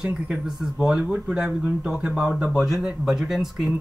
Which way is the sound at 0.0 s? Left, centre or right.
Centre.